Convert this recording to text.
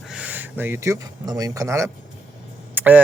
na YouTube, na moim kanale.